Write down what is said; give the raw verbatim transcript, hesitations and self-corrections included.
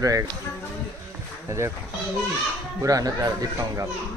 रहेगा। देखो पूरा नज़ारा दिखाऊंगा आपको।